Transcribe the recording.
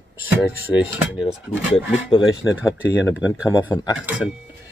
Schrägstrich, wenn ihr das Blutbett mitberechnet, habt ihr hier eine Brennkammer von 18.